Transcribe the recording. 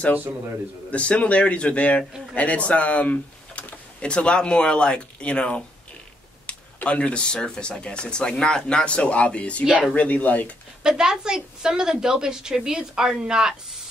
So The similarities are there. The similarities are there, and it's a lot more like, you know, under the surface, I guess. It's like not so obvious. You gotta really like. But that's like some of the dopest tributes are not